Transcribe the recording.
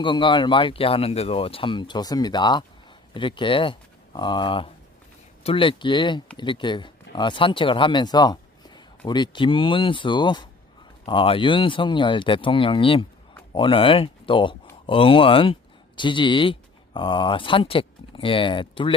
건강을 맑게 하는데도 참 좋습니다. 이렇게 둘레길 이렇게 산책을 하면서 우리 김문수 윤석열 대통령님 오늘 또 응원 지지 산책 둘레.